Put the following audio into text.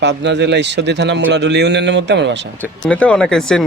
পাবনা জেলা ঈশ্বরদী থানা মুলাডুলি ইউনিয়নের মধ্যে আমার বাসা। এমনিতে অনেকে।